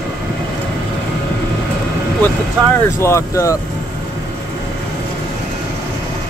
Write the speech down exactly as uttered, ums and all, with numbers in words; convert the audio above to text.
With the tires locked up.